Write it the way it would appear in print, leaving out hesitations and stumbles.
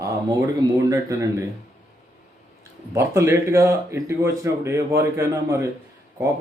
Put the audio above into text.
ఆ మొగుడికి మూడినట్టేనండి. భర్త లేటుగా ఇంటికి వచ్చినప్పుడు ఏ భార్యకైనా మరి కోపం.